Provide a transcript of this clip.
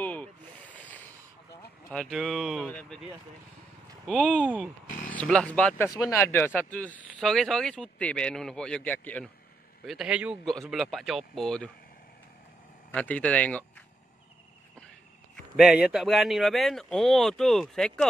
Aduh. Sebelah sebatas pun ado satu sore-sore sute be nu, puok yo gi akik nu. Puok yo tahe jugok sebelah Pak Copo tu. Nanti kito tengok. Be, yo tok berani lah, be. Oh, tu, seko.